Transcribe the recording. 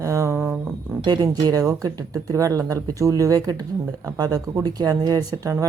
പെരുംജീരകമൊക്കെ ഇട്ടിട്ട് ഇത്തിരി വെള്ളം തിളപ്പിച്ച് ഉലുവയൊക്കെ ഇട്ടിട്ടുണ്ട്. അപ്പോൾ അതൊക്കെ കുടിക്കാമെന്ന് വിചാരിച്ചിട്ടാണ്.